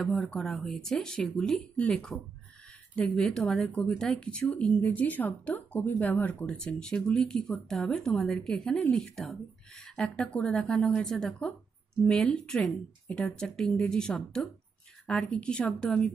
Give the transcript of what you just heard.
ব্যবহার করা হয়েছে সেগুলি লেখো। দেখবে তোমাদের কবিতায় কিছু ইংরেজি শব্দ কবি ব্যবহার করেছেন, সেগুলি কি করতে হবে তোমাদেরকে এখানে লিখতে হবে। একটা করে দেখানো হয়েছে, দেখো মেল ট্রেন, এটা হচ্ছে একটা ইংরেজি শব্দ। আর কি কি শব্দ আমি